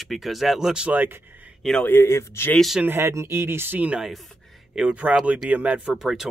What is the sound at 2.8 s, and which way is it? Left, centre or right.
Speech, right.